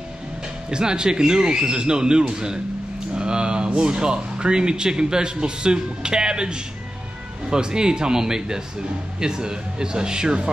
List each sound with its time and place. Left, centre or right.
0.7 s speech: right